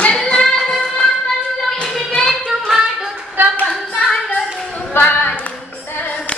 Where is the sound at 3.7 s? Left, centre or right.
Centre.